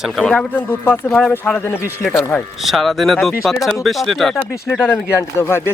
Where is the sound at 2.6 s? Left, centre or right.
Centre.